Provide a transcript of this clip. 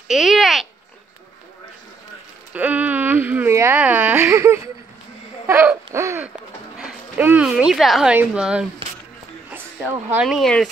Eat it. Yeah. Eat that honey bun. It's so honey and it's